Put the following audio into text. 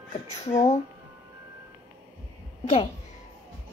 Control. Okay.